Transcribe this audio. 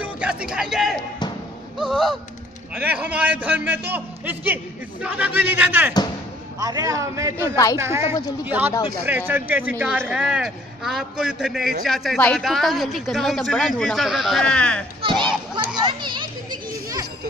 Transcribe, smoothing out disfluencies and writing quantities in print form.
क्या सिखाएंगे? अरे हमारे धर्म में तो इसकी इजाजत भी नहीं देते। अरे हमें तो वाइट कुर्ता बहुत जल्दी गंदा हो जाता है, डिप्रेशन के शिकार हैं, आपको यूथनेशिया से वाइट कुर्ता जल्दी गंदा होता है, बड़ा धोना पड़ता है। अरे भगवान ने ये जिंदगी दी है।